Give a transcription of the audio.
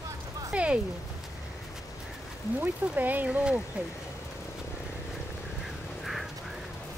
Meio. Muito bem, Lucas.